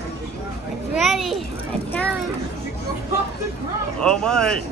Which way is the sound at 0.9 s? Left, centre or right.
Centre.